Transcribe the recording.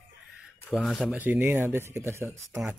Buangan sampai sini nanti sekitar setengah.